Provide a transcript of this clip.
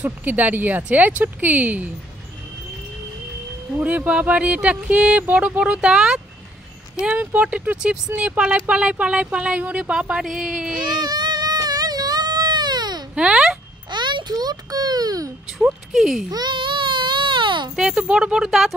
ছুটকি দাঁড়িয়ে আছে। এই ছুটকি, ওরে বাবা রে, এটা কে বড় বড় দাঁত? এ আমি পটেটো চিপস নিয়ে পালাই পালাই পালাই পালাই, ওরে বাবা রে। হ্যাঁ ছুটকি, ছুটকি, তো এত বড় বড় দাঁত।